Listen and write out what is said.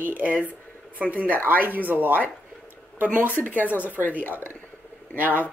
Is something that I use a lot, but mostly because I was afraid of the oven. Now, I've